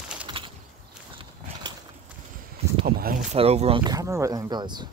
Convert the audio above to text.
Oh my, I almost fell over on camera right then, guys.